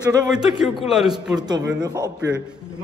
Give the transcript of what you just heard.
Czarowo i takie okulary sportowe, no hopie.